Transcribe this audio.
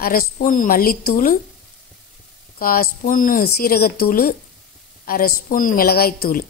அரை ஸ்பூன் மல்லித்தூள், 1/4 ஸ்பூன் சீரகத்தூள், அரை ஸ்பூன் மிளகாய்த்தூள்.